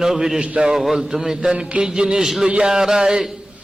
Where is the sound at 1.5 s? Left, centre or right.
Right.